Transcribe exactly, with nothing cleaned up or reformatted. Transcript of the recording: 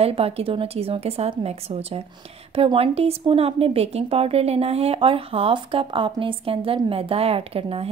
बाकी दोनों चीज़ों के साथ मिक्स हो जाए। फिर वन टीस्पून आपने बेकिंग पाउडर लेना है और हाफ़ कप आपने इसके अंदर मैदा ऐड करना है।